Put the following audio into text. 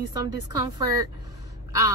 Some discomfort.